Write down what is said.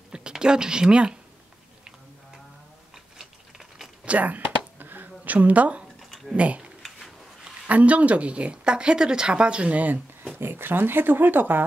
이렇게 끼워주시면 짠! 좀 더 네, 안정적이게 딱 헤드를 잡아주는 네, 그런 헤드 홀더가.